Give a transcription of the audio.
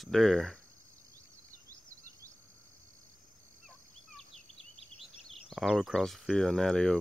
There. All across the field, now they